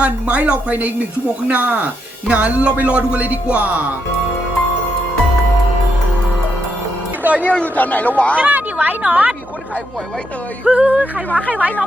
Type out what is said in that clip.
านไม้เราภายในอีก1 ชั่วโมงข้างหน้า งั้นเราไปรอดูกันเลยดีกว่า เตยเนี่ยอยู่แถวไหนแล้ววะ กล้าดิไว้น็อต มีคนขายหวยไว้เตย เฮ้ยใครวะใครไว้น็อต